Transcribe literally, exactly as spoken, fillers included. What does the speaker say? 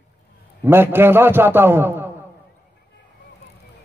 मैं कहना चाहता हूं।